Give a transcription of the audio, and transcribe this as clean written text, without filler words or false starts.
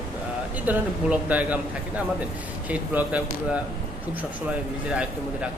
এই ধরনের block diagram থাকে না আমাদের, সেই ব্লক ডায়াগ্রামগুলো খুব সবসময় নিজের আয়ত্তের মধ্যে রাখতে।